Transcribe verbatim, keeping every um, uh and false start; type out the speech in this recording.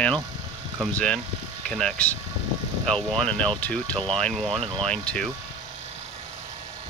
Panel comes in, connects L one and L two to line one and line two.